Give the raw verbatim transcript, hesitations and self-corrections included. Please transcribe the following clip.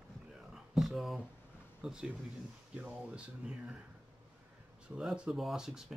Yeah. So let's see if we can get all this in here. So that's the boss expansion.